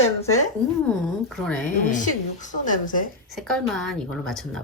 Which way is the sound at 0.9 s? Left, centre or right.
Centre.